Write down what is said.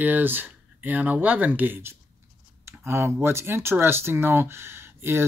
Is an 11 gauge. What's interesting though is